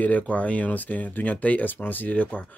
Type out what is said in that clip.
Quoi, you understand? Dunya tai experience quoi.